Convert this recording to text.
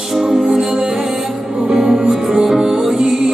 Нелегкому двобої.